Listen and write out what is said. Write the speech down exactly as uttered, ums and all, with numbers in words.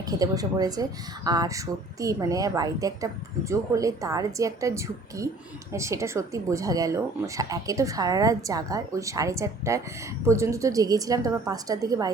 খেতে বসে পড়েছে। আর সত্যি মানে বাড়িতে একটা পুজো হলে তার যে একটা ঝুঁকি, সেটা সত্যি বোঝা গেল। একে তো সারা রাত জাগা, ওই সাড়ে চারটায় পর্যন্ত তো জেগেছিলাম, তারপর পাঁচটার দিকে বাড়ি।